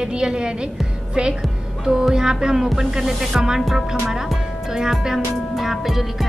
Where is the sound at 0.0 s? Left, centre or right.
Centre.